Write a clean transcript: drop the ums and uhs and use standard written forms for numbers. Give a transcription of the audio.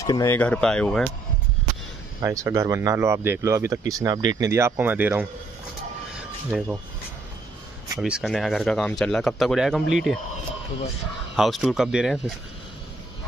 के नए घर पे आए हुए हैं भाई, इसका घर बनना लो आप देख लो, अभी तक किसी ने अपडेट नहीं दिया, आपको मैं दे रहा हूँ। देखो अभी इसका नया घर का काम चल रहा है, कब तक हो जाएगा कंप्लीट ये? हाउस टूर कब दे रहे हैं फिर?